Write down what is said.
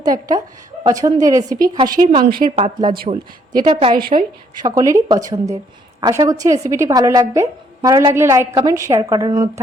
একটা পছন্দের রেসিপি, খাসির মাংসের পাতলা ঝোল, যেটা প্রায়শই সকলেরই পছন্দের। আশা করছি রেসিপিটি ভালো লাগবে। ভালো লাগলে like, comment, share করার অনুরোধ।